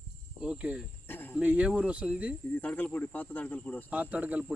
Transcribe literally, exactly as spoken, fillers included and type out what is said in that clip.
Okay, మీ ఏ ఊరు వస్తుంది ఇది? ఇది తడకలపూడి, పాత తడకలపూడి వస్తుంది. పాత తడకలపూడి.